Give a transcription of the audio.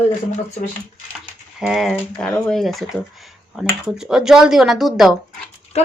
হয়ে গেছে মনে হচ্ছে বেশি। হ্যাঁ, গাঢ় হয়ে গেছে তো অনেকক্ষণ। ও জল দিও না, দুধ দাও।